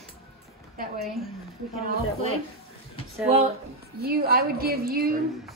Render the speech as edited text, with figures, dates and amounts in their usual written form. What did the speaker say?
That way we can all play. So well, I would give you.